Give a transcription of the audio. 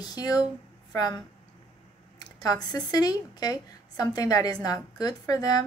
Heal from toxicity, okay? Something that is not good for them.